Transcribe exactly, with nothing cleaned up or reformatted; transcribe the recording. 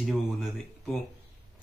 പോകുന്നത്. ഇപ്പോൾ.